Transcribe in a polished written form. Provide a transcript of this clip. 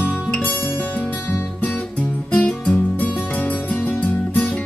(no speech)